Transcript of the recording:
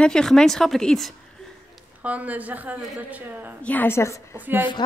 Heb je een gemeenschappelijk iets? Gewoon zeggen dat je... Ja, hij zegt, Of jij...